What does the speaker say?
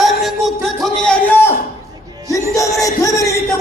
대한민국 대통령이 아니라 김정은의 대변이기 때문에.